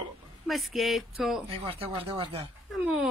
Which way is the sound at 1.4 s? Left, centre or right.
Centre.